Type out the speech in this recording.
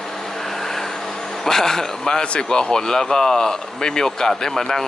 มา10 กว่าหนแล้วก็ไม่มีโอกาสได้มานั่ง